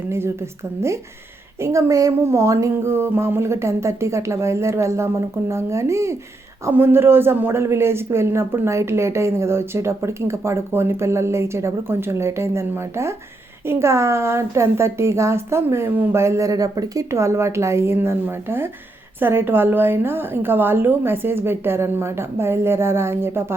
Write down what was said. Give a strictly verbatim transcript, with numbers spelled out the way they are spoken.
అన్నీ చూపిస్తుంది. ఇంకా మేము మార్నింగ్ మామూలుగా టెన్ థర్టీకి అట్లా బయలుదేరి వెళ్దాం అనుకున్నాం, కానీ ఆ ముందు రోజు ఆ మోడల్ విలేజ్కి వెళ్ళినప్పుడు నైట్ లేట్ అయింది కదా, వచ్చేటప్పటికి ఇంకా పడుకొని పిల్లలు లేచేటప్పుడు కొంచెం లేట్ అయిందనమాట. ఇంకా టెన్ థర్టీ కాస్త మేము బయలుదేరేటప్పటికి ట్వెల్వ్ అట్లా అయ్యిందనమాట. సరే ట్వెల్వ్ అయినా ఇంకా వాళ్ళు మెసేజ్ పెట్టారనమాట, బయలుదేరారా అని చెప్పి. ఆ.